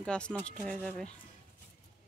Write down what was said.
গাছ নষ্ট হয়ে যাবে।